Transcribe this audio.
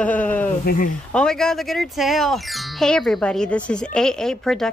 Oh my God, look at her tail. Hey everybody, this is AA Productions.